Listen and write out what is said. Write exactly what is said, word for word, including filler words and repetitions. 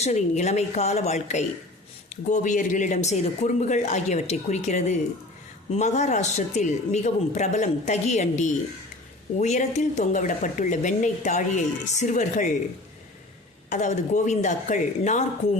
கிருஷ்ணரின் இளமை கால வாழ்க்கை, கோபியர்களிடம் செய்த குறும்புகள் ஆகியவற்றை குறிக்கிறது. மகாராஷ்டிரத்தில் மிகவும் பிரபலம் தகி அண்டி. உயரத்தில் தொங்கவிடப்பட்டுள்ள வெண்ணெய் தாழியை சிறுவர்கள், அதாவது கோவிந்தாக்கள், நார்.